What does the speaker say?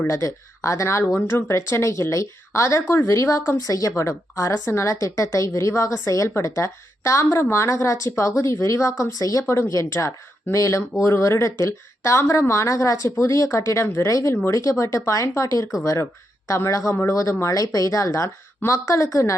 உள்ளது. அதனால் ஒன்றும் பிரச்சனை இல்லை. அதற்குள் விரிவாக்கம் செய்யப்படும். அரசு நலத்திட்டத்தை விரிவாக செயல்படுத்த தாம்பரம் மாநகராட்சி பகுதி விரிவாக்கம் செய்யப்படும் என்றார். மேலும் ஒரு வருடத்தில் தாம்பரம் மாநகராட்சி புதிய கட்டிடம் விரைவில் முடிக்கப்பட்டு பயன்பாட்டிற்கு வரும். தமிழகம் முழுவதும் மழை பெய்தால்தான் மக்களுக்கு.